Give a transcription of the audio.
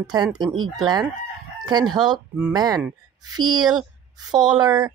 Content in eggplant can help men feel fuller.